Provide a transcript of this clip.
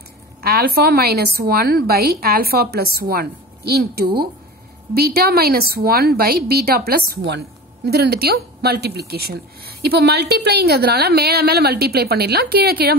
Alpha minus 1 by alpha plus 1 into beta minus 1 by beta plus 1. இது ரெண்டுத்தையும் multiplication. இப்போ மல்டிப்ளைங்கிறதுனால மேல மேல மல்டிப்ளை பண்ணிடலாம், கீழே கீழே.